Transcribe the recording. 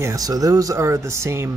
Yeah, so those are the same